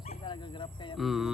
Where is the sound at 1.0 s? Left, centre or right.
Centre.